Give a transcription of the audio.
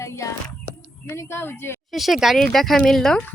শেষে গাড়ির দেখা মিলল।